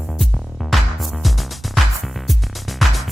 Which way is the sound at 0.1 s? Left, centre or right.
Centre.